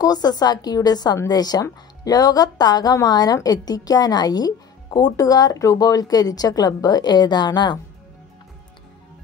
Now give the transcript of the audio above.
സസാക്കിയുടെ സന്ദേശം ലോകത്താകമാനം എത്തിക്കാനായി കൂട്ടുകാർ രൂപവത്കരിച്ച ക്ലബ്ബ് ഏതാണ്?